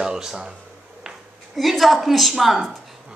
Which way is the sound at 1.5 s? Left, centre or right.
Centre.